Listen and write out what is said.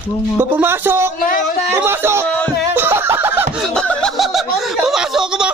Pumasok! Pumasok! Pumasok ba?